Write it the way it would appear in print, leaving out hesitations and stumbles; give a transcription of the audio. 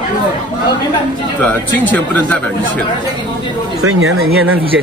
对，金钱不能代表一切。所以你也能理解。